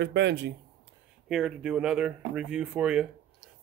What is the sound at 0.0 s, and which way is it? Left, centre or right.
Speech, right.